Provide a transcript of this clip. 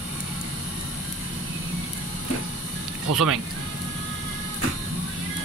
細麺。